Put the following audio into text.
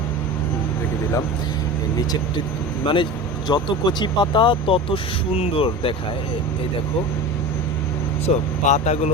রেখে দিলাম। এই নিচেরটি মানে যত কচি পাতা তত সুন্দর দেখায়। এই দেখো, সো পাতাগুলো।